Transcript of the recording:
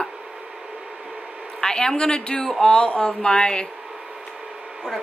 I am going to do all of my, what are